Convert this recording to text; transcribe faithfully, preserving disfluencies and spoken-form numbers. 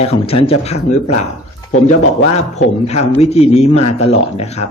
ของฉันจะพังหรือเปล่า ผมจะบอกว่าผมทำวิธีนี้มาตลอดนะครับ